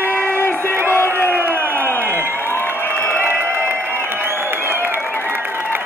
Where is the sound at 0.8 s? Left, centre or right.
Left.